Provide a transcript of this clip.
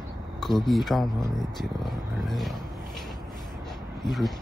隔壁帐篷那几个人类啊，一直。